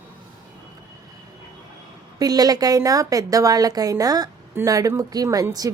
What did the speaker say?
పిల్లలకైనా పెద్దవాళ్ళకైనా నడుముకి మంచి.